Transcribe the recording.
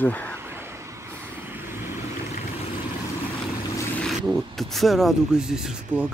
Ну, вот ТЦ «Радуга» здесь располагается.